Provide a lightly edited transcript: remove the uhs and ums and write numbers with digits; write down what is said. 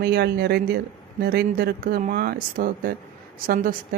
நிறைந்திருக்குமா சந்தோஷத்தை.